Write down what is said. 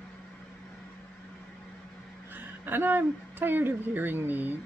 And I'm tired of hearing me.